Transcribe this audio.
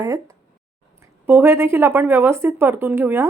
आहेत. पोहे देखील आपण व्यवस्थित परतून घेऊया.